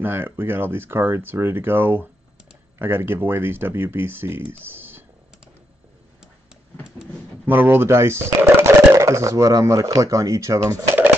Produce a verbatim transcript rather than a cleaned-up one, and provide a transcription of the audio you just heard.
Alright, we got all these cards ready to go. I gotta give away these W B Cs. I'm gonna roll the dice. This is what I'm gonna click on each of them.